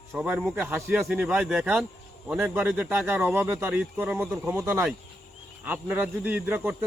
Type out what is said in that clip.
সবার মুখে হাসি আসেনি ভাই, দেখান। অনেক বাড়িতে টাকার অভাবে তার ঈদ করার মতন ক্ষমতা নাই। আপনারা যদি ঈদরা করতে